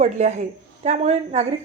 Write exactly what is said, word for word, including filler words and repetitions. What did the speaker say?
पडले आहे. त्यामुळे नागरिक.